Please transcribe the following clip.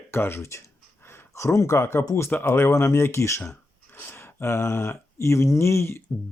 Кажуть. Хрумка капуста, але вона м'якіша. І в ній.